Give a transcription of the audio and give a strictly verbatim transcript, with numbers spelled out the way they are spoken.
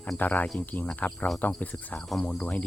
อันตรายจริงๆนะครับ เราต้องไปศึกษาข้อมูลดูให้ดี